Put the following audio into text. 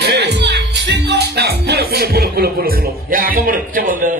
Hey. Now, pull up, pull up, pull up, pull up, pull up, pull up. Ya, come on, come on.